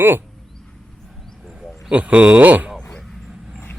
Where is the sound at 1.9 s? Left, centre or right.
Right.